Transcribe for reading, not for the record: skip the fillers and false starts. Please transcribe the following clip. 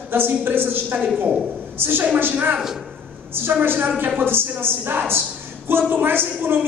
das empresas de telecom. Vocês já imaginaram? Vocês já imaginaram o que ia acontecer nas cidades? Quanto mais a economia